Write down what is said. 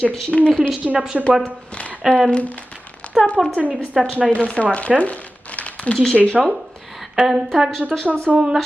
Jakichś innych liści na przykład. Ta porcja mi wystarczy na jedną sałatkę dzisiejszą. Także to są nasze.